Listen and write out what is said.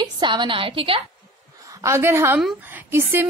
7 आया, ठीक है। अगर हम किसी